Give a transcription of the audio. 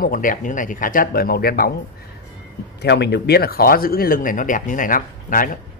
Còn đẹp như thế này thì khá chất, bởi màu đen bóng theo mình được biết là khó giữ cái lưng này nó đẹp như thế này lắm. Đấy.